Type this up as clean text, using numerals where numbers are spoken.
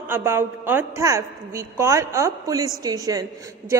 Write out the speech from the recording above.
About a theft, we call a police station. जब